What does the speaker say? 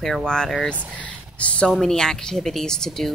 Clearwaters. So many activities to do.